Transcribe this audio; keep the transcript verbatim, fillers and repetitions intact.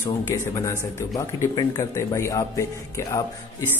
Song कैसे बना सकते हो। बाकी डिपेंड करता है भाई आप पे कि आप इस।